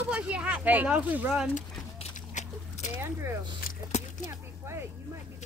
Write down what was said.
Hey. Now if we run. Andrew, if you can't be quiet, you might be the